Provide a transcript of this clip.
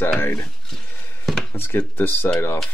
Side. Let's get this side off.